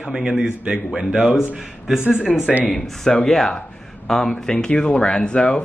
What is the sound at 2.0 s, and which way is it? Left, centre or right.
Speech, left.